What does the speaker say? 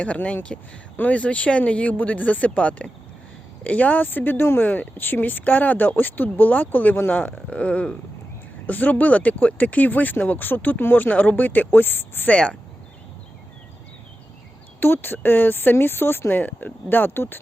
Гарненькі. Ну і, звичайно, їх будуть засипати. Я собі думаю, чи міська рада ось тут була, коли вона зробила такий висновок, що тут можна робити ось це. Тут самі сосни, да, тут.